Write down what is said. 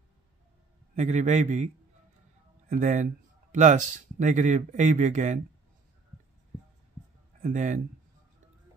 Negative AB, and then plus negative AB again, and then